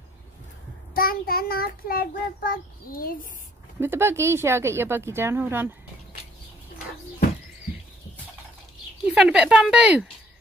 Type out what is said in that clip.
Then I play with buggies. With the buggies? Yeah, I'll get your buggy down. Hold on. You found a bit of bamboo.